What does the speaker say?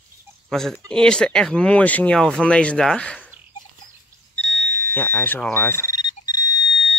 Was het eerste echt mooie signaal van deze dag. Ja, hij is er al uit.